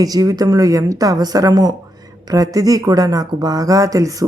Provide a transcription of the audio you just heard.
జీవితంలో ఎంత అవసరమో ప్రతిదీ కూడా నాకు బాగా తెలుసు.